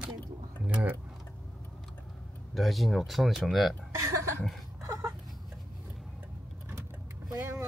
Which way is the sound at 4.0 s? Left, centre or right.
Right.